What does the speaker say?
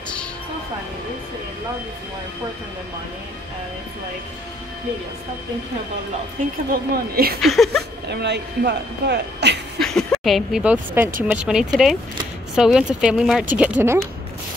So funny, they say love is more important than money, and it's like, Livia, stop thinking about love, think about money. And I'm like, but. Okay, we both spent too much money today, so we went to Family Mart to get dinner.